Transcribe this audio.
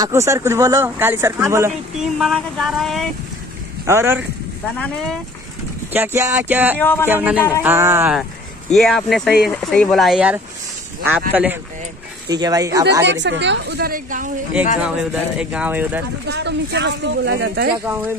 आकू sir कुछ बोलो, काली sir कुछ बोलो। टीम बना के जा रहा है और बनाने क्या क्या क्या क्या बनाने? हाँ ये आपने सही सही बोला है यार। आप चले ठीक है भाई, आप आगे देख सकते हो। उधर एक गांव है, एक गांव है उधर, एक गांव है उधर, उसको मीठा बस्ती बोला जाता है।